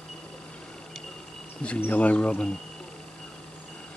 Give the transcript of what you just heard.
There's a yellow robin.